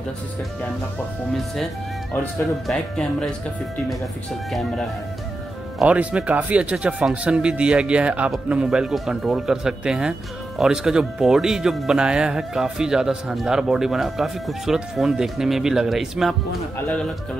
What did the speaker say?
10 इसका camera performance है और इसका जो बैक कैमरा इसका 50 मेगापिक्सल कैमरा है। और इसमें काफ़ी अच्छा अच्छा फंक्शन भी दिया गया है, आप अपने मोबाइल को कंट्रोल कर सकते हैं। और इसका जो बॉडी जो बनाया है काफ़ी ज़्यादा शानदार बॉडी बनाया, काफ़ी खूबसूरत फ़ोन देखने में भी लग रहा है। इसमें आपको ना अलग अलग कलर।